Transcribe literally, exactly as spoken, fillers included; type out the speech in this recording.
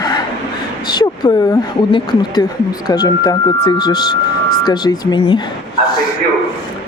Щоб е, уникнути, ну, скажімо так, оцих же ж, скажіть мені, Attenzione!